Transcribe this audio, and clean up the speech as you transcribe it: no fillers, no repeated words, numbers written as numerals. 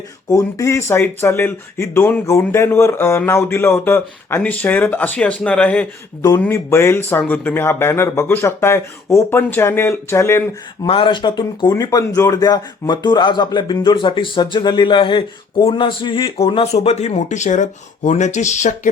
कोणतीही साईड चालेल. ही दोन गोंड्यांवर नाव दिलं होतं आणि शर्यत अशी असणार आहे, दोन्ही बैल सांगून तुम्ही हा बॅनर बघू शकताय. ओपन चॅलेंज, महाराष्ट्रातून कोणी पण जोड द्या. मथुर आज आपल्या बिंजोडसाठी सज्ज झालेला आहे. कोणासोबत ही मोठी शर्यत होण्याची शक्यता.